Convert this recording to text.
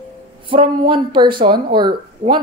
From one person or one